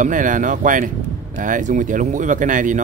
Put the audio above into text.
Này là nó quay này. Đấy, dùng để tỉa lông mũi, và cái này thì nó.